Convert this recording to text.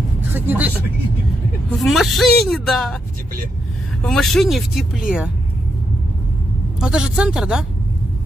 Хоть не В машине, да. В тепле. В машине, в тепле. Ну, это же центр, да?